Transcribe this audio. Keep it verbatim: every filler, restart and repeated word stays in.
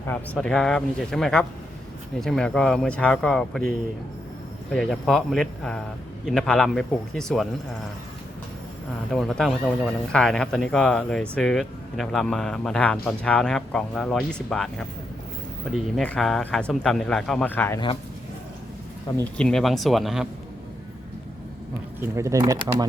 ครับสวัสดีครับนี่เจช่างแมวครับ นี่ช่างแมวก็เมื่อเช้าก็พอดี ก็อยากจะเพาะเมล็ดอ่าอินทผลัมไปปลูกที่สวนอ่า อ่าตำบลพระตั้งอำเภอจังหวัดหนองคายนะครับ ตอนนี้ก็เลยซื้ออินทผลัมมามาทานตอนเช้านะครับ กล่องละ ร้อยยี่สิบ บาทนะครับ พอดีแม่ค้าขายส้มตำในตลาดก็เอามาขายนะครับ ก็มีกินไปบางส่วนนะครับ อ่ะกินก็จะได้เม็ดประมาณ